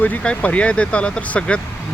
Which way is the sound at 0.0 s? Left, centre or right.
Centre.